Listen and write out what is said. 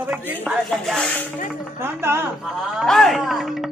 நான் தான். ஏய்.